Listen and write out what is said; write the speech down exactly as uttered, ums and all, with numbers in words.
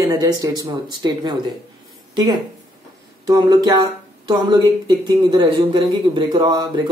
Energise states में state में होते हैं, ठीक है। तो हम लोग क्या तो हम लोग एक एक थिंग इधर एज्यूम करेंगे कि ब्रेकर ब्रेकर।